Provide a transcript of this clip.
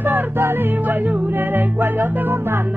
Porta li guagliune, le guagliotte con.